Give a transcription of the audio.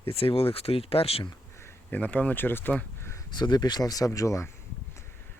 І цей вулик стоїть першим. І, напевно, через то сюди пішла вся бджола.